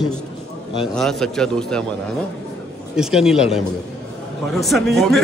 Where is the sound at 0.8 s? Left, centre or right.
Centre.